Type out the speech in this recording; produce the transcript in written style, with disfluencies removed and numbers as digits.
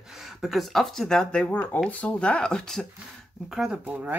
Because after that, they were all sold out. Incredible, right?